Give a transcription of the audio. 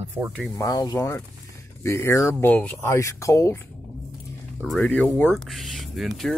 14 miles on it. The air blows ice cold. The radio works. The interior.